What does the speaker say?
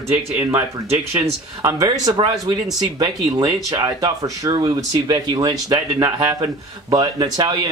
Predict in my predictions. I'm very surprised we didn't see Becky Lynch. I thought for sure we would see Becky Lynch. That did not happen, but Natalya.